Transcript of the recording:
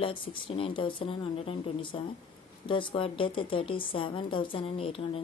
2,69,127. Those who are death 37,800.